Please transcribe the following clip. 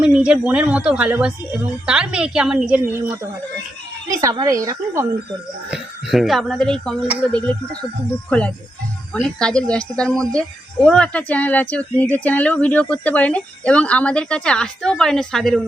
আমি নিজের বোনের মতো ভালোবাসি এবং তার মেয়েকে আমার নিজের মেয়ের মতো ভালোবাসি। প্লিজ আপনারা এরকম কমেন্ট করবেন না। কিন্তু আপনাদের এই কমেন্টগুলো দেখলে কিন্তু সত্যি দুঃখ লাগে। অনেক কাজের ব্যস্ততার মধ্যে ওরও একটা চ্যানেল আছে, ও নিজের চ্যানেলেও ভিডিও করতে পারেনি এবং আমাদের কাছে আসতেও পারেনি স্বাদের।